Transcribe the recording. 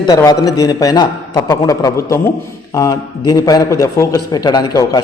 తర్వాతనే దీనిపైన తప్పకుండా ప్రభుత్వము దీనిపైన కొద్దిగా ఫోకస్ పెట్టడానికి అవకాశం.